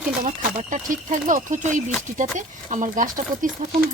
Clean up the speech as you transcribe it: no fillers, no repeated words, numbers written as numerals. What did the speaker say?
কিন্তু আমার খাবারটা ঠিক থাকবে, অথচ এই বৃষ্টিটাতে আমার গাছটা প্রতিস্থাপন।